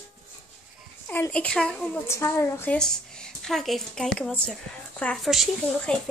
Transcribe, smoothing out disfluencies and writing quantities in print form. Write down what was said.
En ik ga, omdat het vaderdag is, ga ik even kijken wat er qua versiering nog even.